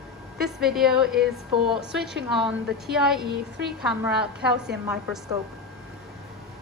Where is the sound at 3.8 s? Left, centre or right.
Centre.